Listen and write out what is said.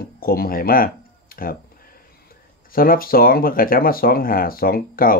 กลมให้มาครับ สำหรับ 2 เพิ่นก็จะมา 25 29